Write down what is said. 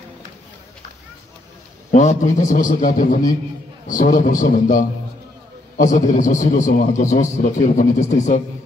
उहाँ 35 वर्ष काटे पनि 16 वर्षभन्दा अझ धेरै जोसिलो छ उहाँको जोस र खेल पनि त्यस्तै छ।